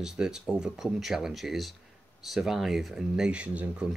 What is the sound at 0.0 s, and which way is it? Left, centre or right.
Speech, centre.